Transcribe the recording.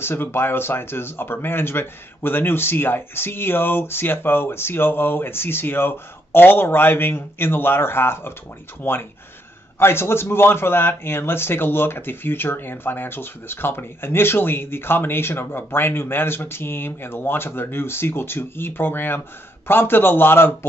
Pacific Biosciences upper management with a new CEO, CFO, and COO and CCO all arriving in the latter half of 2020. All right, so let's move on for that and let's take a look at the future and financials for this company. Initially, the combination of a brand new management team and the launch of their new Sequel IIe program prompted a lot of